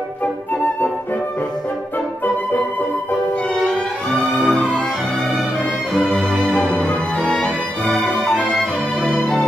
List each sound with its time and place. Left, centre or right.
3.5 s music: centre
4.4 s music: left
6.5 s music: centre
7.3 s music: centre